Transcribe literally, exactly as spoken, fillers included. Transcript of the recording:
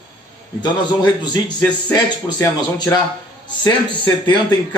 Então nós vamos reduzir dezessete por cento, nós vamos tirar cento e setenta em cada.